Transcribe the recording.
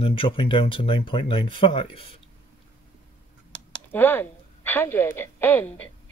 Then dropping down to 9.95. 100 and.